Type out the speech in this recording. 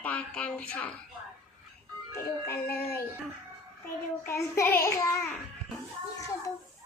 ตากันค่ะ ไปดูกันเลย ไปดูกันเลยค่ะ นี่คือตุ๊ก